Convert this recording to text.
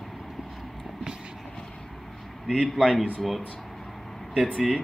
The hip line is what? 30.